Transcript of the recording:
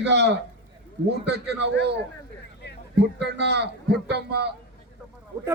ಈಗ ಊಟಕ್ಕೆ ನಾವು ಪುಟ್ಟಣ್ಣ ಪುಟ್ಟಮ್ಮ.